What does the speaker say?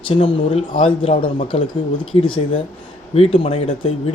சின்னமனூரில் ஆதிதிராவிடர் மக்களுக்கு ஒதுக்கீடு செய்த வீட்டு மனை இடத்தை.